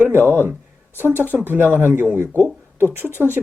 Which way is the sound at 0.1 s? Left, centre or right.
Right.